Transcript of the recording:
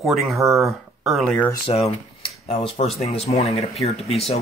Recording her earlier, so that was first thing this morning. It appeared to be so.